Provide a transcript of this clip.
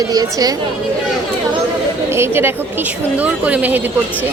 দিয়েছে। এই যে দেখো কি সুন্দর করে মেহেদি পড়ছে।